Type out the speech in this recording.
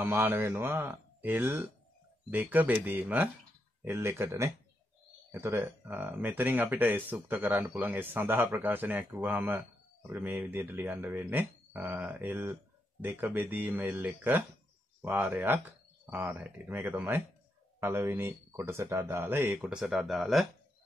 සමාන වෙනවා L2 බෙදීම L1ට නේ. එතකොට මෙතනින් අපිට S උක්ත කරන්න පුළුවන්. S සඳහා ප්‍රකාශනයක් කිව්වහම අපිට මේ විදිහට ලියන්න වෙන්නේ L2 බෙදීම L1 වාරයක් R හැටියට. මේක තමයි පළවෙනි කොටසට අදාළ, ඒ කොටසට අදාළ.